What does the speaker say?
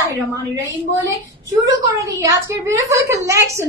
রহমানির রহিম বলে শুরু করে দিই আজকের বিউটিফুল কালেকশন।